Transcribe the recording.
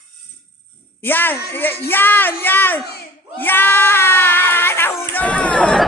Yan! Yan! Yan! Yan! Nahulog!